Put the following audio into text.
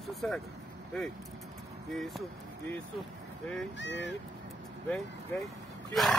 Sossega. Ei. Isso, isso. Ei, ei. Vem, vem. Aqui, ó.